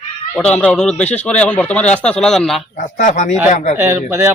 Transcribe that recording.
ওটা আমরা অনুরোধ, বিশেষ করে এখন বর্তমানে রাস্তা চলা যান না। রাস্তা পানিতে আমরা এর বাদে।